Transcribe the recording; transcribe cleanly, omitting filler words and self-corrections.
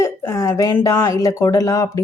வேண்டாம் இல்லை குடலா அப்படி.